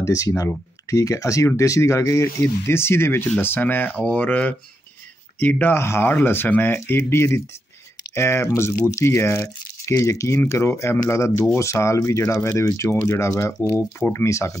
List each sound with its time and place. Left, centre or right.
0.0 s speech: left
2.4 s speech: left
13.7 s speech: left